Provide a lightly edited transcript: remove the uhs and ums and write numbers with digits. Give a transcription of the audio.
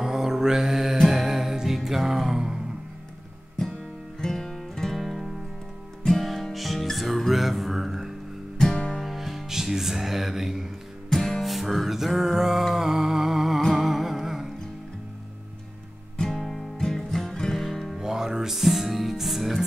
Already gone. She's a river, she's heading further on. Water seeks its